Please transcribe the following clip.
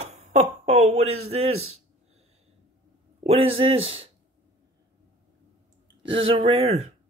Oh, what is this? What is this? This is a rare.